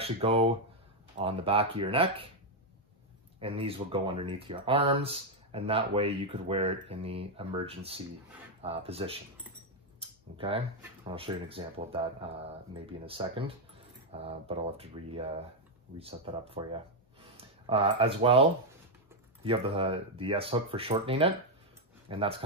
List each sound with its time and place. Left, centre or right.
0.0 s speech: centre
3.3 s speech: centre
9.9 s tick-tock: centre
11.1 s speech: centre
22.0 s a sound: centre